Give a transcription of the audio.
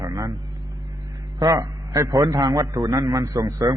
ท่านั้น เพราะไอ้ผลทางวัตถุนั้นมันส่งเสริม